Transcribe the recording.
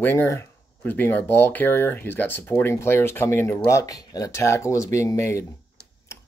Winger, who's being our ball carrier. He's got supporting players coming into ruck, and a tackle is being made.